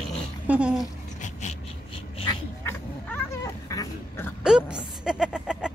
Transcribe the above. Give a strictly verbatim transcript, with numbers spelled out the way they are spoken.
Oops.